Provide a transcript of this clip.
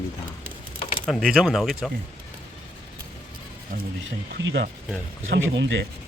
한 4점은 나오겠죠? 예. 아이고, 우리 시장님 크기가 예, 그 정도. 35인데.